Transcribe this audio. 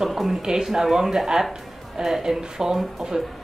Some communication around the app in form of a